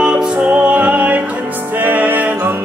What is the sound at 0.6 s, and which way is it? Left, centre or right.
Music, right.